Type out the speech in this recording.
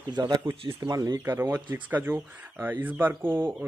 ज़्यादा कुछ इस्तेमाल नहीं कर रहा हूँ। और चिक्स का जो इस बार को